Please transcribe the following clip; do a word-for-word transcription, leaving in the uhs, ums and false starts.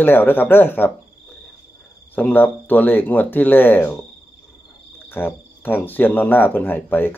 แล้วนะครับเด้อครับ สำหรับตัวเลขงวดที่แล้ว ครับทางเซียนนอนหน้าเพิ่นให้ไป